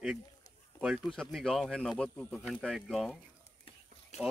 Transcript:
एक पलटू छतनी गांव है, नौबतपुर प्रखंड का एक गांव।